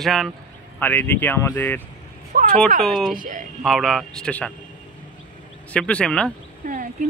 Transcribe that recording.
Station, আর এদিকে আমাদের ছোট Howrah station. Same to same না? হ্যাঁ।